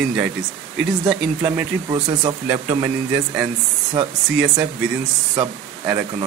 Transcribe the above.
Meningitis. It is the inflammatory process of leptomeninges and CSF within subarachnoid.